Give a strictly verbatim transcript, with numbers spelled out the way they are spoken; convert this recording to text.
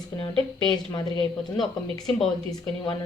తీసుకున్నామంటే పేస్ట్ మాదిరిగా అయిపోతుంది. ఒక మిక్సింగ్ బౌల్ తీసుకొని వన్.